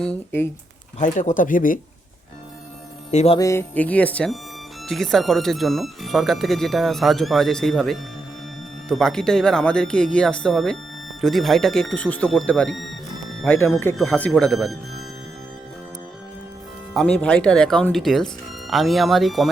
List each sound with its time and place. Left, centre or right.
0.0 s music: centre
0.9 s speech: left
3.1 s music: left
3.3 s music: centre
4.9 s speech: centre
16.9 s speech: centre